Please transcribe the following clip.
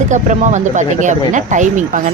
அதுக்கப்புறமா வந்து பார்த்தீங்க அப்படின்னா டைமிங்.